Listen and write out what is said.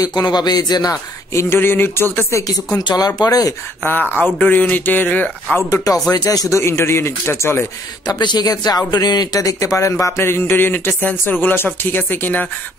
কোনোভাবে যে না ইনডোর ইউনিট চলতেছে, কিছুক্ষণ চলার পরে আউটডোর ইউনিটের আউটডোরটা অফ হয়ে যায়, শুধু ইনডোর ইউনিটটা চলে। তো আপনি সেক্ষেত্রে আউটডোর ইউনিটটা দেখতে পারেন, বা আপনার ইনডোর ইউনিটের সেন্সরগুলো সব ঠিক আছে কিনা।